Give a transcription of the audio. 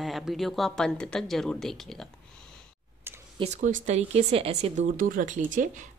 है। वीडियो को आप अंत तक ज़रूर देखिएगा। इसको इस तरीके से ऐसे दूर दूर रख लीजिए।